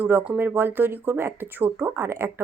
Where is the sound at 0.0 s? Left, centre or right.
Right.